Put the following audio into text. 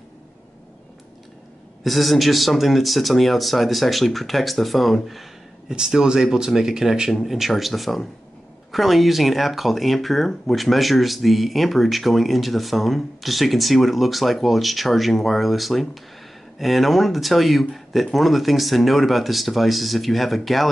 This isn't just something that sits on the outside. This actually protects the phone. It still is able to make a connection and charge the phone. Currently using an app called Ampere, which measures the amperage going into the phone, just so you can see what it looks like while it's charging wirelessly. And I wanted to tell you that one of the things to note about this device is if you have a